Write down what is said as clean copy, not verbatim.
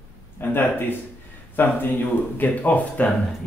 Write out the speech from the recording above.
And that is something you get often.